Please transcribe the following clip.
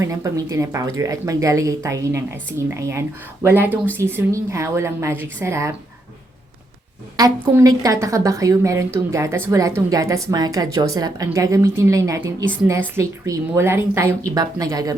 Ng paminta na powder at maglalagay tayo ng asin. Ayan. Wala tong seasoning ha, walang Magic Sarap. At kung nagtataka ba kayo meron tong gatas, wala tong gatas mga ka-Josarap. Ang gagamitin lang natin is Nestle cream. Wala rin tayong ibap na gagamitin.